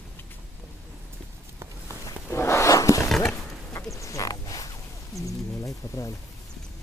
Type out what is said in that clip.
होला है, खतरा होला।